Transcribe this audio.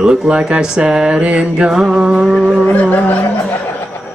Look like I sat in gum.